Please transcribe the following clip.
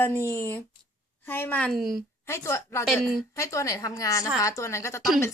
ณีให้มัน ให้ตัวเราจะ เป็น ให้ตัวไหนทำงานนะคะ ตัวนั้นก็จะต้องเป็น